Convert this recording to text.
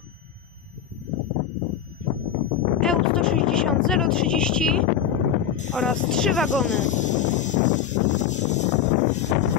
EU 160 030 oraz 3 wagony.